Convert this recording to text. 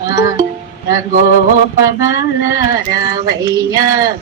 గోప బాల రావయ్యా.